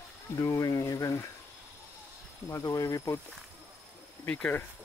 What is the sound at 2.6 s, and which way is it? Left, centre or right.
Speech, left.